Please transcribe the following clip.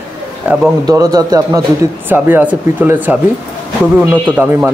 এবং দরজাতে আপনার দুটি চাবি আছে, পিতলের চাবি, খুবই উন্নত দামি মান।